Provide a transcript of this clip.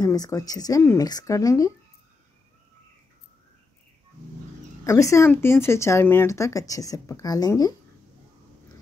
हम इसको अच्छे से मिक्स कर लेंगे। अब इसे हम 3 से 4 मिनट तक अच्छे से पका लेंगे।